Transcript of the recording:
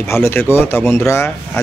ভালো থেকো। তা বন্ধুরা।